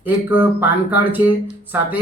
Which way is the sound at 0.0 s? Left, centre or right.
Centre.